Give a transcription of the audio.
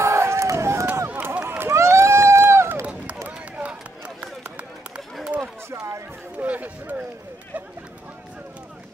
What a